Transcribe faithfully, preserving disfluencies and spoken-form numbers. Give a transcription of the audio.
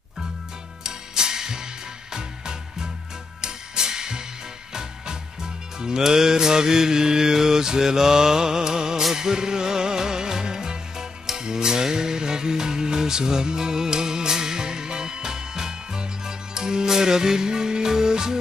Meravigliose labbra, meraviglioso amore, meraviglioso.